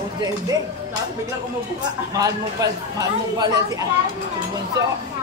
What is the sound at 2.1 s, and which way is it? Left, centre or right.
Speech, centre.